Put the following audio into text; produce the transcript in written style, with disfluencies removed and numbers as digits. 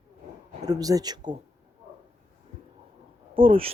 рюкзачку. Поруч.